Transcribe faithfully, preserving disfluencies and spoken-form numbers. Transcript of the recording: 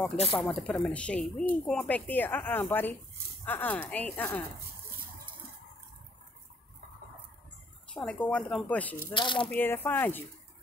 That's why I want to put them in the shade. We ain't going back there. Uh-uh, buddy. Uh-uh. Ain't, uh-uh. Trying to go under them bushes, and I won't be able to find you.